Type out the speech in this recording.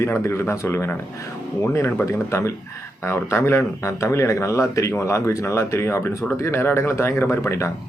நடந்துக்கிட்டு தான் சொல்லுவேன் நான். ஒன்று என்னென்னு பார்த்தீங்கன்னா தமிழ். நான் ஒரு தமிழன், நான் தமிழ் எனக்கு நல்லா தெரியும், லாங்குவேஜ் நல்லா தெரியும் அப்படின்னு சொல்கிறதுக்கே நிறையா இடங்களில் தயங்குற மாதிரி பண்ணிட்டாங்க.